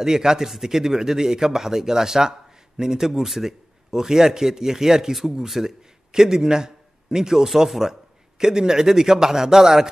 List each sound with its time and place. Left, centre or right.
0.0 s a man's voice: centre
5.5 s a man's voice: centre
6.1 s a man's voice: centre
7.4 s a man's voice: centre